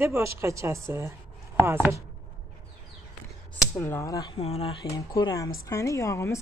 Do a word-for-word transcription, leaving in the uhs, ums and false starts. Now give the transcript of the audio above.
Boshqachasi. Hozir bismillahirrohmanirrohim ko'ramiz, qani yog'imiz.